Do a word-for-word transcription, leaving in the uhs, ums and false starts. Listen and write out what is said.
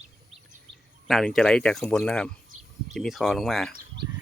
น้ำนี่จะไหลจากข้างบนนะครับ จะมีท่อลงมา